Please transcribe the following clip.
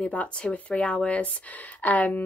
About 2 or 3 hours.